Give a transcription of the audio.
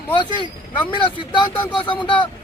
మోసి నమ్మిన సిద్ధాంతం కోసం ఉన్న.